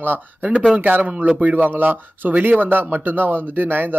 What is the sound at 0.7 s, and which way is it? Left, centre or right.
Speech, right.